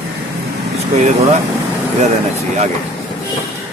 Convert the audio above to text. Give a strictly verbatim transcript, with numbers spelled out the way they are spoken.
इसको इधर थोड़ा इधर रहना चाहिए आगे।